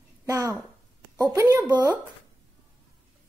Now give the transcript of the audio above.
Now, open your book.